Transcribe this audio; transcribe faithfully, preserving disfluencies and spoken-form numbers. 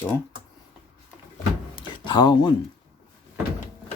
또 다음은.